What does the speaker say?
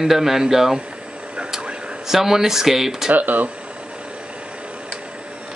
Mengo. Someone escaped. Uh-oh.